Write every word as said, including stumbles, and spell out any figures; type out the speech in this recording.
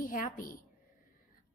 Happy.